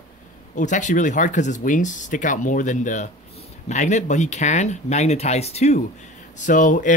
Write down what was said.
Oh, it's actually really hard because his wings stick out more than the magnet, but he can magnetize too. So